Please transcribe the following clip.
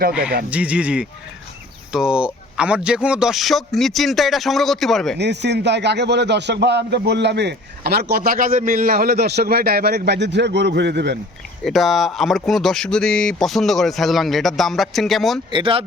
দেখান। জি জি জি। তো আমার যে কোনো দর্শক নিশ্চিন্তা এটা সংগ্রহ করতে পারবে। নিশ্চিন্তায় কাকে বলে দর্শক ভাই, আমি তো বললামই আমার কথা কাজে মিল না হলে দর্শক ভাই ড্রাইভারে বাড়িতে থেকে গরু ঘুরে দেবেন। এটা আমার কোনো দর্শক যদি পছন্দ করে সাইদুল আঙ্কেল, এটার দাম রাখছেন কেমন? এটা?